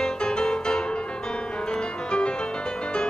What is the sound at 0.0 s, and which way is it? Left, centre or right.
Music, left.